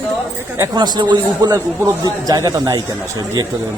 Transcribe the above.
এখন আসলে ওই উপলব্ধির জায়গাটা নাই কেন আসলে ডিরেক্টর?